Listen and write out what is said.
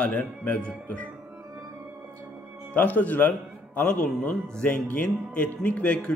Halen mevcuttur. Tahtacılar Anadolu'nun zengin etnik ve